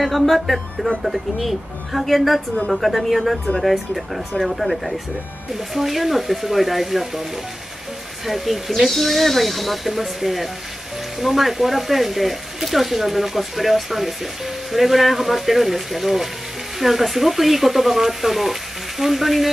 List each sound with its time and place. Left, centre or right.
0.0 s speech: centre
2.5 s speech: left
2.8 s speech: centre
5.5 s speech: centre
8.3 s speech: centre